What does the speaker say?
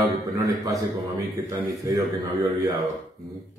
Que no les pase como a mí, que tan distraído que me había olvidado.